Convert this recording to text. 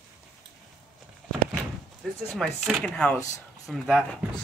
This is my second house from that house.